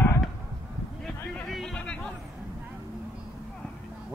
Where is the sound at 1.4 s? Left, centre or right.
Centre.